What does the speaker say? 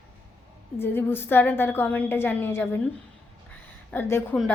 যদি বুঝতে পারেন তাহলে কমেন্টে জানিয়ে যাবেন। আর দেখুন।